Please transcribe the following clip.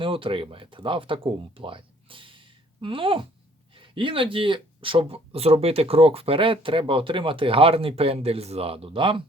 Не отримаєте, да, в такому плані. Ну, іноді, щоб зробити крок вперед, треба отримати гарний пендель ззаду. Да?